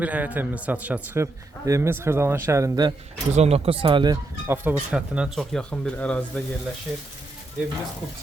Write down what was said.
Bir həyət evimiz satışa çıxıb. Evimiz Xırdalan şəhərində 119 saylı avtobus xəttinə çox yaxın bir ərazidə yerləşir. Evimiz.